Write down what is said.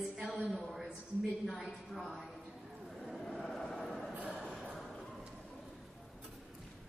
Eleanor's Midnight Bride.